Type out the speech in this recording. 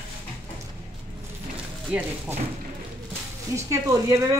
ये देखो, इसके तो लिए बेबे।